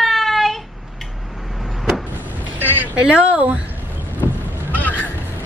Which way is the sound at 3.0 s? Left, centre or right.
Right.